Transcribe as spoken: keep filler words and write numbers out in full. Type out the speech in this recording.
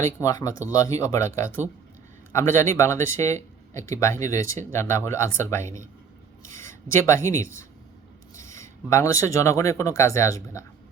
আলাইকুম রহমতুল্লাহি ওবরাকাতু। আমরা জানি বাংলাদেশে একটি বাহিনী রয়েছে যার নাম হলো আনসার বাহিনী। যে বাহিনীর বাংলাদেশের জনগণের কোনো কাজে আসবে না।